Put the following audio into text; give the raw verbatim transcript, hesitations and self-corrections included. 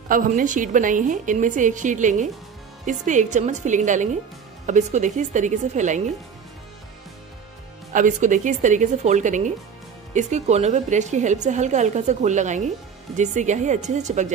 अब हमने शीट बनाई है, इनमें से एक शीट लेंगे, इस पे एक चम्मच फिलिंग डालेंगे। अब इसको देखिए इस तरीके से फैलाएंगे। अब इसको देखिए इस तरीके से फोल्ड करेंगे। इसके कोनों पे ब्रश की हेल्प से हल्का हल्का सा घोल लगाएंगे, जिससे क्या है अच्छे से चिपक जाए।